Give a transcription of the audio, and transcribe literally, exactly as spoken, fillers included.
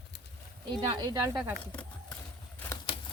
এই এই ডালটা কাটি।